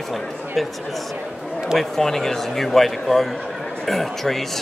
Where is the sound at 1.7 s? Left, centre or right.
Centre.